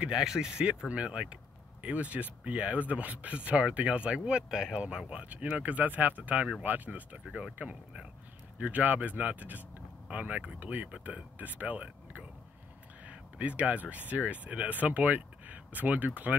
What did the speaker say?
Could actually see it for a minute. Like, it was just, yeah, it was the most bizarre thing. I was like, what the hell am I watching? You know, because that's half the time you're watching this stuff. You're going, come on now. Your job is not to just automatically believe, but to dispel it and go. But these guys were serious. And at some point, this one dude climbed